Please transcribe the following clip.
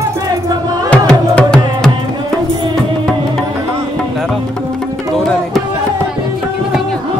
दो ले ली।